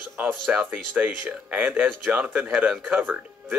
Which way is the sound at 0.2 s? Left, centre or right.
Centre.